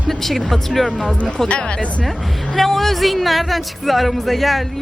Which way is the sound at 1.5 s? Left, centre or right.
Left.